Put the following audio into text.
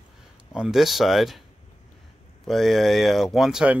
on this side by a one-time